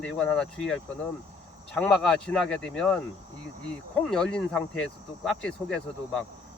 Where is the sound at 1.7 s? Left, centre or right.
Centre.